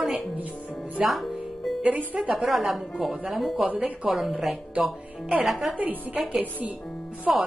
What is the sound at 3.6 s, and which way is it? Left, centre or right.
Speech, right.